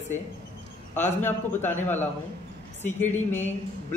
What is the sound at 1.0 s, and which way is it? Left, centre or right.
Speech, left.